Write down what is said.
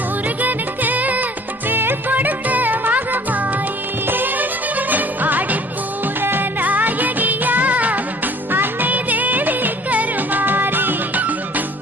முருகனுக்கு வேல் கொடுத்த மகமாயி, ஆடிப்பூர நாயகியா அன்னை தேவி கருமாரி.